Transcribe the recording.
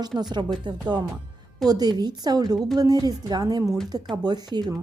Можна зробити вдома. Подивіться улюблений різдвяний мультик або фільм.